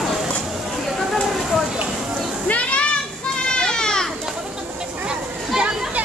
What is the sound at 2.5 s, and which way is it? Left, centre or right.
Children playing, left.